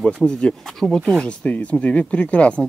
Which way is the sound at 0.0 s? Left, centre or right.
Centre.